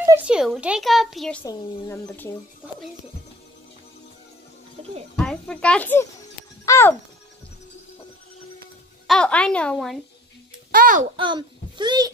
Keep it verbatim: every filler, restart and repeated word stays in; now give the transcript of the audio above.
Number two. Jacob, you're saying number two. What was it? Forget. I forgot to. Oh. Oh, I know one. Oh, um, three.